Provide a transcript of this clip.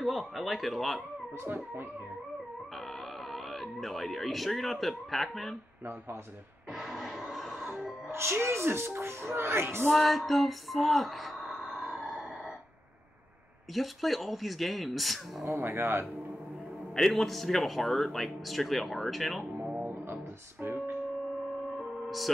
Well. I like it a lot. What's my point here? No idea. Are you sure you're not the Pac-Man? No, I'm positive. Jesus Christ! What the fuck? You have to play all these games. Oh my god. I didn't want this to become a horror, like, strictly a horror channel. Mall of the Spook. So.